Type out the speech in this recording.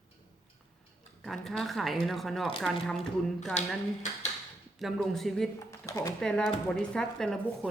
การค้าขายเนาะค่ะเนาะการทำทุนการนั้น ดำรงชีวิตของแต่ละบริษัทแต่ละบุคคล